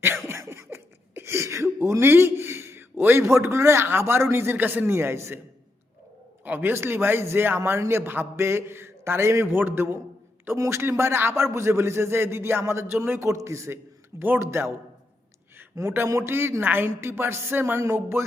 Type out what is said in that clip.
উনি ওই ভোটগুলো আবারও নিজের কাছে নিয়ে আইছে। অবভিয়াসলি ভাই, যে আমার নিয়ে ভাববে তারাই আমি ভোট দেবো। তো মুসলিম ভাইরা আবার বুঝে ফেলেছে যে দিদি আমাদের জন্যই করতেছে, ভোট দাও। মোটামুটি 90% মানে 90।